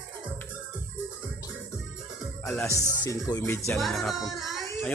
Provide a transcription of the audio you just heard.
Alas 5:30 na ng hapon.